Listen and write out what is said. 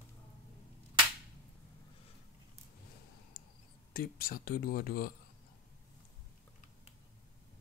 Tip 122.